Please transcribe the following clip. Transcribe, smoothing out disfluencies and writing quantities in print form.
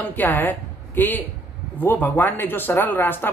क्या है कि वो भगवान ने जो सरल रास्ता।